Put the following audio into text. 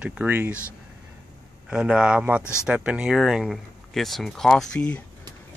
Degrees. And I'm about to step in here and get some coffee.